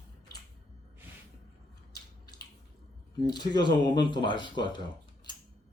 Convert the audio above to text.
튀겨서 먹으면 더 맛있을 것 같아요.